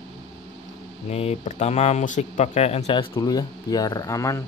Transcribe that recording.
Ini pertama musik pakai NCS dulu ya, biar aman.